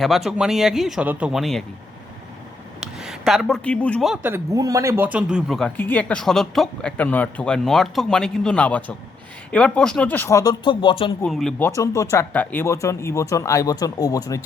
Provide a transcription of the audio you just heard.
হ্যাবাচক মানেই একই, সদর্থক মানেই একই। তারপর কি বুঝবো? তাহলে গুণ মানে বচন দুই প্রকার, কি কি? একটা সদর্থক, একটা নয়ার্থক। আর নয়ার্থক মানে কিন্তু নাবাচক। এবার প্রশ্ন হচ্ছে সদর্থক বচন কোনগুলি? বচন তো চারটা, এ বচন, ই বচন, আই বচন, ও বচন। এই